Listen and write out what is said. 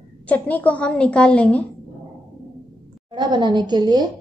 चटनी को हम निकाल लेंगे। वड़ा बनाने के लिए।